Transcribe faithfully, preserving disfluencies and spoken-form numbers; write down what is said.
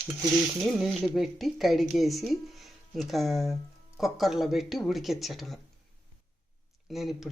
ఇప్పుడు వీటిని నీళ్లు పెట్టి కడిగేసి ఇంకా కుక్కర్లో పెట్టి ఉడికించటమే. నేను ఇప్పుడు.